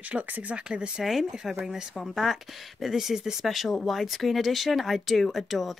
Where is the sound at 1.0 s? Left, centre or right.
Centre.